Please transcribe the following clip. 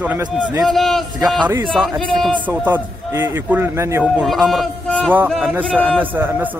Ammas n Tznit tga حريصة ad tesselkem ṣṣut-ad i كل من يهمه الأمر، سواء ammas